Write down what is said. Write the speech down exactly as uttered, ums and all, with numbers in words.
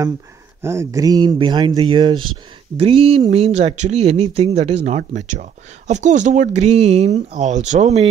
Uh, green behind the ears. Green means actually anything that is not mature. Of course, the word green also means